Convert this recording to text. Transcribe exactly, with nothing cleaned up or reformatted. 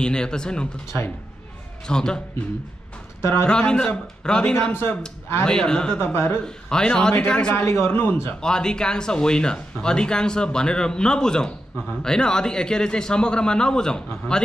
हिँडेको त छैनौँ त। छैन। छौँ त। तर रविन्द्र- अधिकांश अधिकांश आर्यहरूलाई त तपाईँहरू होइन, अधिकांश- समेटेर गाली गर्नुहुन्छ। अधिकांश होइन, अधिकांश भनेर नबुझौँ, होइन, अधि के अरे चाहिँ समग्रमा नबुझौँ।